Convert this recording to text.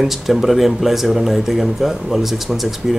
Temporary employees ఎవరైనా అయితే కనుక వాళ్ళు 6 months experience.